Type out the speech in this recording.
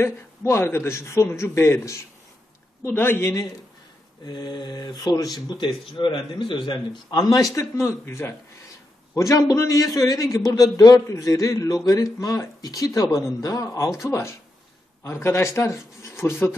Bu arkadaşın sonucu B'dir. Bu da yeni soru için, bu test için öğrendiğimiz özelliğimiz. Anlaştık mı? Güzel. Hocam bunu niye söyledin ki? Burada 4 üzeri logaritma 2 tabanında 6 var. Arkadaşlar fırsatı